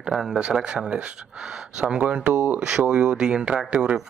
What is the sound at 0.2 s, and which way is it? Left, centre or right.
Speech, centre.